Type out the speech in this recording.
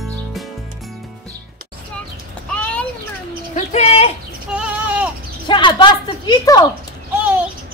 Tute. Çi Ebas tifîto?